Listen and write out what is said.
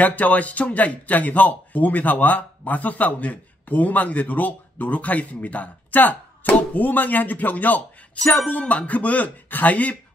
계약자와 시청자 입장에서 보험회사와 맞서 싸우는 보험왕이 되도록 노력하겠습니다. 자, 저 보험왕의 한 주평은요, 치아보험만큼은 가입